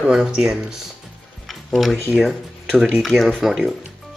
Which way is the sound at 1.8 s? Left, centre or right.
Centre.